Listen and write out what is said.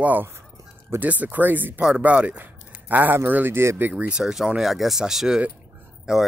Off. But this is the crazy part about it. I haven't really did big research on it. I guess I should. Or